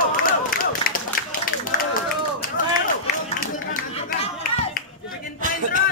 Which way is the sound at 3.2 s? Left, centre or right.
Left.